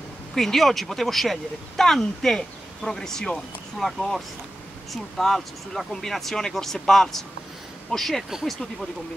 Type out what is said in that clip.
Quindi oggi potevo scegliere tante progressioni sulla corsa, sul balzo, sulla combinazione corsa e balzo. Ho scelto questo tipo di combinazione.